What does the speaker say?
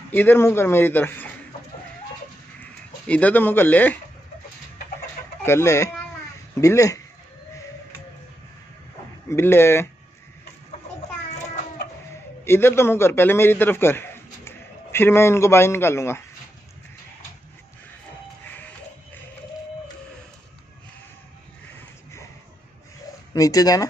इधर मुंह कर मेरी तरफ, इधर तो मुंह कर ले, कर ले। बिल्ले बिल्ले इधर तो मुंह कर, पहले मेरी तरफ कर, फिर मैं इनको बाहर निकालूंगा। नीचे जाना।